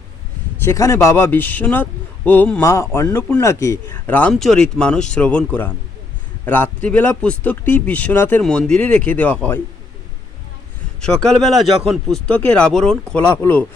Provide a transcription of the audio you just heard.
সেখানে বাবা বিশ্বনাথ ও মা অন্নপূর্ণাকে রামচরিত মানস শ্রবণ করান। রাত্রিবেলা পুস্তকটি বিশ্বনাথের মন্দিরে রেখে দেওয়া হয়। সকালবেলা যখন পুস্তকের আবরণ খোলা হলো,